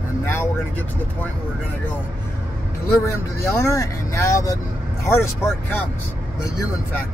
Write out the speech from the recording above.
And now we're going to get to the point where we're going to go deliver him to the owner, and now the hardest part comes, the human factor.